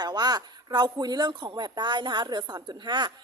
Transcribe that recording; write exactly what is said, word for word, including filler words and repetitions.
แต่ว่าเราคุยในเรื่องของ แวต ได้นะคะเหลือ สามจุดห้า